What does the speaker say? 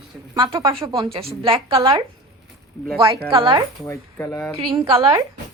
মাত্র 550। Black colour, white colour, white colour, cream colour.